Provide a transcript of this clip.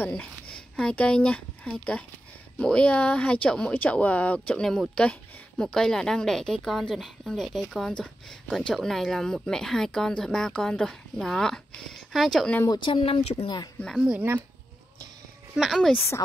Phần này, hai cây nha, hai cây. Mỗi hai chậu, mỗi chậu chậu này một cây. Một cây là đang đẻ cây con rồi này, đang đẻ cây con rồi. Còn chậu này là một mẹ hai con rồi, ba con rồi. Đó. Hai chậu này 150 ngàn, mã 15. Mã 16.